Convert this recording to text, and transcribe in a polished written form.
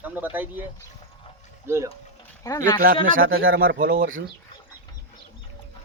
તમને બતાવી દઈએ, જોઈ લો. 1,07,000 અમારા ફોલોવર છે.